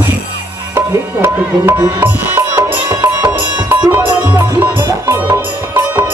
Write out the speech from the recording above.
ठीक बात है गुरुजी, तुमन अतका ठीक करत हो।